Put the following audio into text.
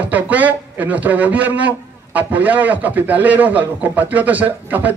Nos tocó en nuestro gobierno apoyar a los cafetaleros, a los compatriotas.